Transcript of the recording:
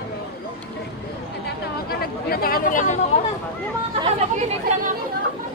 Natatawa ka, nag-ano lang ako. Yung mga kasama ko, Nasa gilid lang ako.